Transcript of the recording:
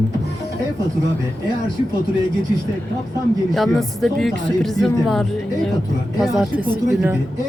E-fatura ve e-arşiv faturaya geçişte kapsam genişliyor. Yalnız size büyük Son tarih 1 sürprizim var. Temmuz. E-fatura, e-arşiv fatura Pazartesi günü. gibi.